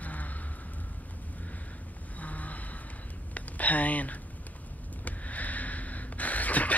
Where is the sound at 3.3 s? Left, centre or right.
Left.